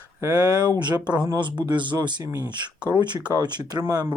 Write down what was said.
Уже прогноз буде зовсім інший. Коротше кажучи, тримаємо.